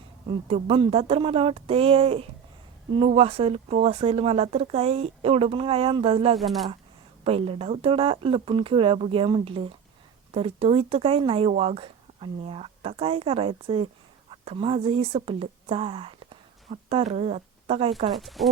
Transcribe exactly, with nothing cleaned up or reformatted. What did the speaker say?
तो बंदा तर मला वाटते नूब असेल, प्रो असेल, मला तर काय एवढं पण काय अंदाज लागेना. पहिलं डाव थोडा लपून खेळूया बघूया म्हटलं तर तो इथं काय नाही वाघ. आणि आता काय करायचं, आता माझंही सपलं चाल. आता र आत्ता काय करायचं? ओ.